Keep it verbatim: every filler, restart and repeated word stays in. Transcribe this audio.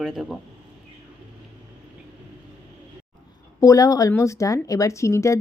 করে দেবো। Pulao almost done. এবার চিনিটা।